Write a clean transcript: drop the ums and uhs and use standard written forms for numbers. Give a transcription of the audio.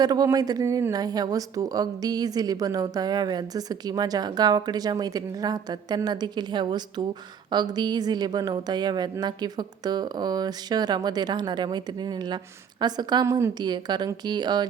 सर्व मैत्रिणींना ह्या वस्तू अगदी इझिली बनवता याव्यात. जसं की माझ्या गावाकडे ज्या मैत्रिणी राहतात त्यांना देखील ह्या वस्तू अगदी इझिली बनवता याव्यात, ना की फक्त शहरामध्ये राहणाऱ्या मैत्रिणींना. असं का म्हणतीये? कारण की